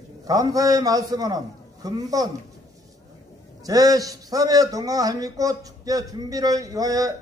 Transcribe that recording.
감사의 말씀은 근본 제13회 동화 할미꽃 축제 준비를 위하여.